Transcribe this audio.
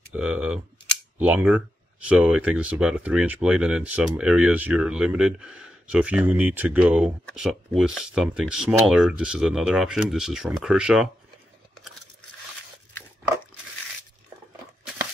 longer. So I think this is about a 3-inch blade, and in some areas you're limited. So if you need to go with something smaller, this is another option. This is from Kershaw.